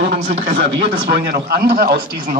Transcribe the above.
Wohnungen sind reserviert, es wollen ja noch andere aus diesen